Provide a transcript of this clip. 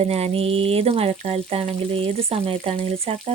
ഞാൻ ഏത് മഴക്കാലത്താണെങ്കിലും ഏത് സമയത്താണെങ്കിലും ചക്ക.